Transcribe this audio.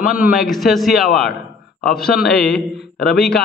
Ramon Magsaysay Award? Option A Ravi.